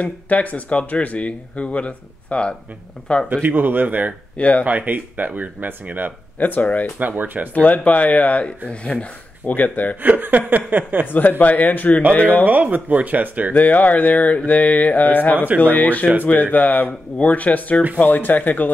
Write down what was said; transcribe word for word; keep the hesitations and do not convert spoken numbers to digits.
In Texas called Jersey. Who would have thought? I'm part, The people who live there Yeah. probably hate that we're messing it up. It's all right. It's not Worcester. It's led by, uh, we'll get there. It's led by Andrew Nagel. Oh, they're involved with Worcester. They are. They're, they uh, have affiliations with uh, Worcester Polytechnical.